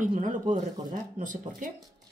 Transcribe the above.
Mismo no lo puedo recordar, no sé por qué.